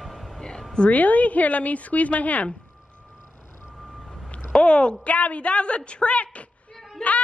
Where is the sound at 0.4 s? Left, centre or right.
Left.